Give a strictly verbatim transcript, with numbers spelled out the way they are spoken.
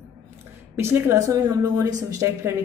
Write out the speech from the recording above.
पिछले क्लासों में हम लोगों ने सब्सट्रैक्ट करने।